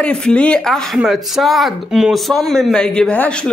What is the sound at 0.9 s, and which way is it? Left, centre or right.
Speech, centre.